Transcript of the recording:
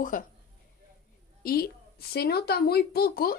Y se nota muy poco.